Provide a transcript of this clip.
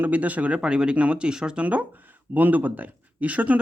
বিদ্যাসাগরের পারিবারিক নাম হচ্ছে ঈশ্বরচন্দ্র বন্দ্যোপাধ্যায়। ঈশ্বরচন্দ্র।